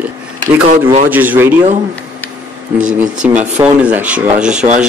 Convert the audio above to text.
They call it Rogers Radio. As you can see, my phone is actually Rogers. Rogers.